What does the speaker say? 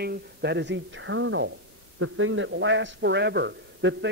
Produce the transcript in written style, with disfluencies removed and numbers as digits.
That is eternal, the thing that lasts forever, the thing.